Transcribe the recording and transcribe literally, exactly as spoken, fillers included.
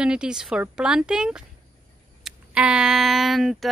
Opportunities for planting. And